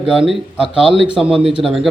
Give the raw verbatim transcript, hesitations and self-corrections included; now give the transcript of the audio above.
కానీ ఆ కాలనీకి సంబంధించిన వెంకట.